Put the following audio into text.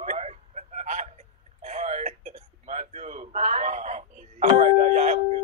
All right, my dude. Bye. Wow. All right, now y'all have a good.